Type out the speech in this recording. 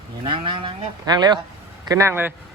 นี่นั่งนั่งนั่งเร็ว นั่งเร็ว ขึ้นนั่งเลย